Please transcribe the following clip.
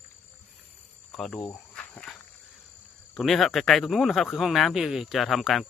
ขอดู ตรงนี้ครับไกลๆตรงนู้นนะครับ คือห้องน้ำที่จะทำการ